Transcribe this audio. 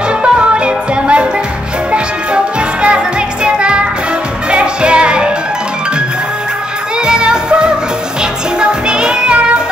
По улицам одна, наших слов несказанных стена. Прощай. Эти ноты.